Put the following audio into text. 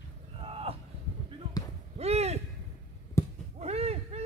Oui. Oui.